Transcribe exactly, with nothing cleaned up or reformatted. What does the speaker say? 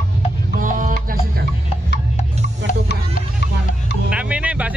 Menyaksikan ketoprak warga. Namine Mbak.